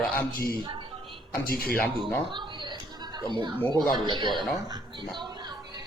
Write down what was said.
MGK လားမသိဘူးနော်မိုးကုတ်ကလို့လည်းပြောတယ်နော်ဒီမှာ။